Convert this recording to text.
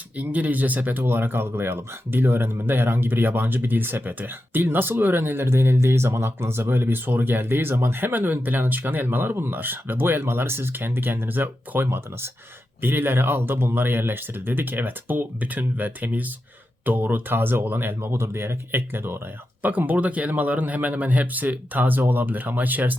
İngilizce sepeti olarak algılayalım. Dil öğreniminde herhangi bir yabancı bir dil sepeti. Dil nasıl öğrenilir denildiği zaman, aklınıza böyle bir soru geldiği zaman hemen ön plana çıkan elmalar bunlar. Ve bu elmaları siz kendi kendinize koymadınız. Birileri aldı, bunları yerleştirdi. Dedi ki evet, bu bütün ve temiz, doğru, taze olan elma budur diyerek ekledi oraya. Bakın, buradaki elmaların hemen hemen hepsi taze olabilir ama içerisinde